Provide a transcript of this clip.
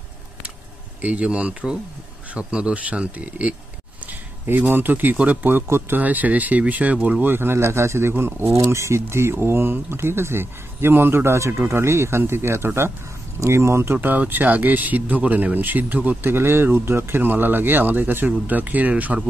এই যে মন্ত্র স্বপ্নদোষ শান্তি, এই মন্ত্র কি করে প্রয়োগ করতে হয় সেটা সেই বিষয়ে বলবো। এখানে লেখা আছে দেখুন, ওং সিদ্ধি ওং, ঠিক আছে, যে মন্ত্রটা আছে টোটালি এখান থেকে এতটা। এই মন্ত্রটা হচ্ছে আগে সিদ্ধ করে নেবেন। সিদ্ধ করতে গেলে রুদ্রাক্ষের মালা লাগে। আমাদের কাছে রুদ্রাক্ষের সর্ব